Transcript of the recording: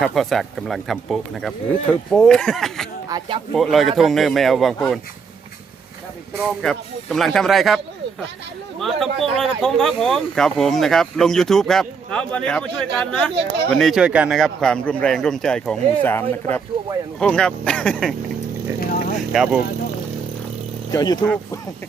ครับพ่อศักดิ์กำลังทำโป๊ะนะครับ ถือโป๊ะ โป๊ะลอยกระทงเนื้อแมวบางปูนครับกำลังทำอะไรครับ มาทำโป๊ะลอยกระทงครับผม ครับผมนะครับลง YouTube ครับ ครับวันนี้ ครับ มาช่วยกันนะ วันนี้ช่วยกันนะครับความร่วมแรงร่วมใจของหมู่3นะครับพุ่งครับ ครับผมจอ YouTube.